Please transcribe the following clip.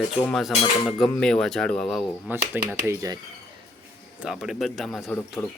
ચોમાસામાં તમે ગમે એવા ઝાડવા વાવો, મસ્તીના થઈ જાય. તો આપણે બધામાં થોડુંક થોડુંક.